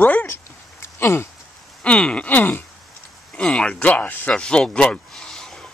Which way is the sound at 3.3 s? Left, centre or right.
Centre.